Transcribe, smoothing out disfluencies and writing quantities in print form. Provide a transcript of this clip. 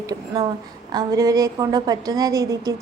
അവരവരെ കൊണ്ട് പറ്റുന്ന രീതിക്ക്.